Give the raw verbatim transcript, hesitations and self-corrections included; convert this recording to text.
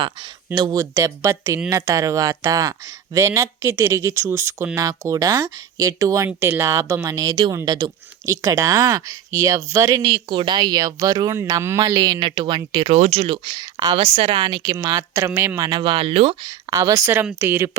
నువ్వు దెబ్బ తిన్న తర్వాత వెనక్కి తిరిగి చూసుకున్నా కూడా ఎటువంటి లాభం అనేది ఉండదు. ఇక్కడ ఎవ్వరినీ కూడా ఎవ్వరూ నమ్మలేనటువంటి రోజులు. అవసరానికి మాత్రమే మన వాళ్ళు, అవసరం తీరిపోయిన.